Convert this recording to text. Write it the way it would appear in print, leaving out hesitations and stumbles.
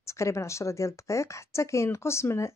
تقريبا 10 ديال الدقائق حتى كينقص من.